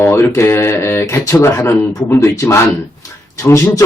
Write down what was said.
이렇게 개척을 하는 부분도 있지만 정신적.